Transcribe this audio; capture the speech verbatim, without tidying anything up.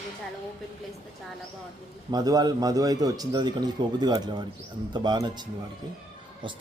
చాలా ఓపెన్ ప్లేస్తో చాలా బాగుంది. మధు వాళ్ళు మధు అయితే వచ్చిన తర్వాత ఇక్కడ నుంచి పోబుద్ది కావట్లేదు వాడికి, అంత బాగా నచ్చింది వాడికి.